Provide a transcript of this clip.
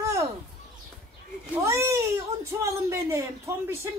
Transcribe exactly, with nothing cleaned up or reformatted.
Oy, un çuvalım benim. Tombişim.